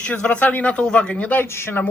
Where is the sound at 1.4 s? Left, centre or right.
Left.